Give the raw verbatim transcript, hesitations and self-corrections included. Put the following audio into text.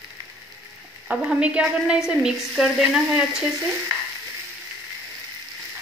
अब हमें क्या करना है, इसे मिक्स कर देना है अच्छे से।